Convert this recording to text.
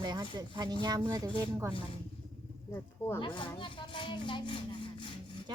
แล้วเราจะพยายามเมื่อแต่เว้นก่อนมัน รถพ่วงหลาย ตอนแรกได้มื้อน่ะ